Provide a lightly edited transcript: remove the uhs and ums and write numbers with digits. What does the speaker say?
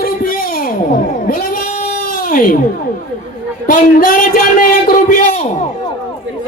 રૂપિયો. બોલો ભાઈ, 15,001 રૂપિયો.